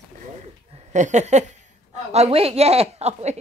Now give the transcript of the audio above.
I will, yeah. I will.